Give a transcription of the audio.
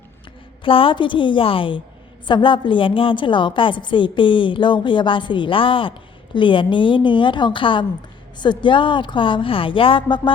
พระพิธีใหญ่สำหรับเหรียญงานฉลอง 84 ปี โรงพยาบาลศิริราช เหรียญนี้เนื้อทองคำสุดยอดความหายากมากๆ